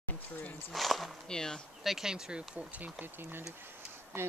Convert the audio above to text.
Through. Yeah, they came through 14, 1500. And